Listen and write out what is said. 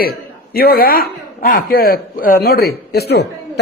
ಇವಾಗ ನೋಡ್ರಿ ಎಷ್ಟು.